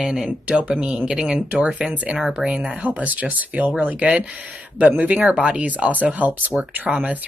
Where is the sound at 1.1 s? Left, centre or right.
Centre.